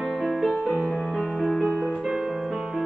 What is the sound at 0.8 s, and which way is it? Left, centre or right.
Music, centre.